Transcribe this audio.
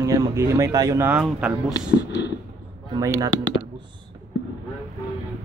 Ngayon, maghihimay tayo ng talbos. Himayin natin yung talbos.